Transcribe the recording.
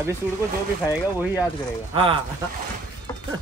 अब इस गुड़ को जो भी खाएगा वही याद करेगा। हाँ।